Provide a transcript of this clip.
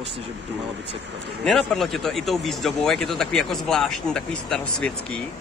Že by to mala byť sekta. Nenapadlo tě to i tou výzdobou, jak je to takový jako zvláštní, takový starosvětský?